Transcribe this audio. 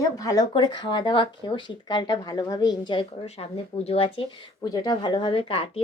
হোক, ভালো করে খাওয়া দাওয়া খেয়েও শীতকালটা ভালোভাবে এনজয় করো। সামনে পুজো আছে, পুজোটা ভালোভাবে কাটিও।